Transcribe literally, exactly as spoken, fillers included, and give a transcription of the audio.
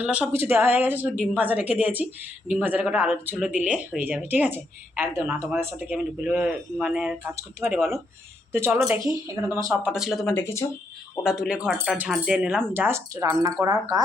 সব কিছু দেওয়া হয়ে গেছে, শুধু ডিম ভাজা রেখে দিয়েছি। ডিম ভাজার কটা আলু ঝোলও দিলে হয়ে যাবে, ঠিক আছে? একদম না তোমাদের সাথে কি আমি লুকিয়ে মানে কাজ করতে পারি বলো তো? চলো দেখি, এখানে তোমার সব পাতা ছিল, তোমরা দেখেছো, ওটা তুলে ঘরটা ঝাঁট দিয়ে নিলাম। জাস্ট রান্না করার কাজ।